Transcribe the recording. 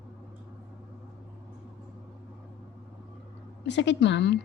Masakit, ma'am?